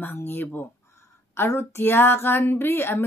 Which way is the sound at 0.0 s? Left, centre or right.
Left.